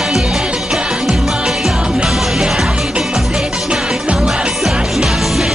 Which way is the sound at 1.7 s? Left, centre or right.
Centre.